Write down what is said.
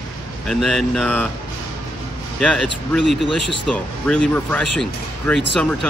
And then, yeah, it's really delicious though. Really refreshing. Great summertime.